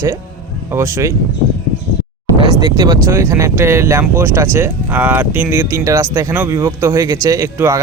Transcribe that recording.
অবশ্যই। গাইস দেখতে পাচ্ছ এখানে একটা ল্যাম্পপোস্ট আছে, আর তিন দিকে তিনটা রাস্তা এখানেও বিভক্ত হয়ে গেছে। একটু।